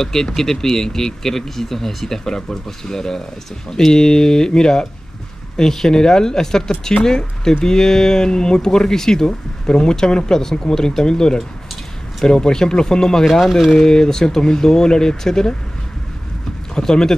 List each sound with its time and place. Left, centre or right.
0.0 s speech: centre
13.3 s speech: centre
16.7 s speech: centre